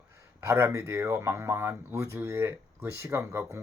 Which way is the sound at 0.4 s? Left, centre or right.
Right.